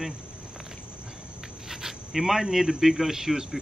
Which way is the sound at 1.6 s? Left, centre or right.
Centre.